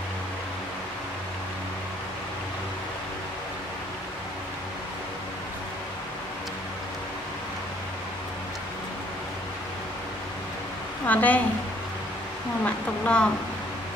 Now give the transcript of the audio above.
អត់ទេមកម៉ាក់ទុកដប។